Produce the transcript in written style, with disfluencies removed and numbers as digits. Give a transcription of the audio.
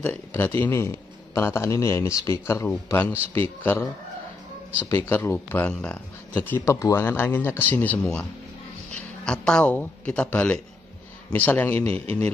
Berarti ini penataan ini ya, ini speaker lubang, speaker, speaker lubang. Nah, jadi pembuangan anginnya ke sini semua. Atau kita balik. Misal yang ini